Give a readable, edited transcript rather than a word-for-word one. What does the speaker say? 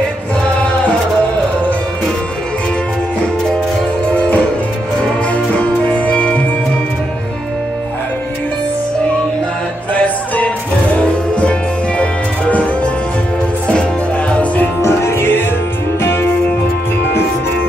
Have you seen her dressed in blue? 2,000 for you.